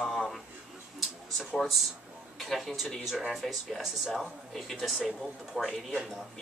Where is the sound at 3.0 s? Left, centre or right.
Centre.